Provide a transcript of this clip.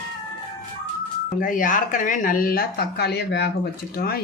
ஏற்கனவே நல்லா தக்காளியை வேக வச்சுட்டோம்.